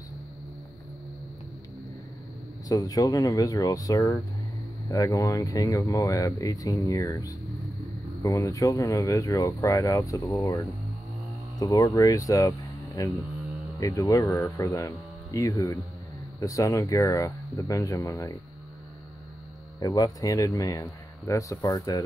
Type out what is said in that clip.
So the children of Israel served Eglon, king of Moab, 18 years. But when the children of Israel cried out to the Lord, the Lord raised up a deliverer for them, Ehud, the son of Gera, the Benjaminite, a left-handed man. That's the part that